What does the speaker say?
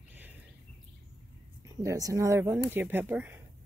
There's another volunteer pepper.